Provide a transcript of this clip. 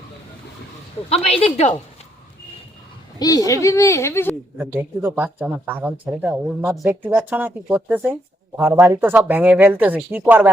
আব্বা, এদিক দাও। এই হেভি মেয়ে, হেভি। দেখতে তো পাচ্ছ আমার পাগল ছেলেটা, ওর মাপ দেখতে পাচ্ছ না কি করতেছে? ঘর বাড়ি তো সব ভেঙে ফেলতেছে, কি করবে?